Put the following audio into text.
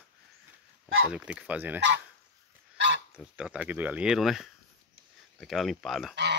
Vamos fazer o que tem que fazer, né? Tratar aqui do galinheiro, né? Daquela limpada.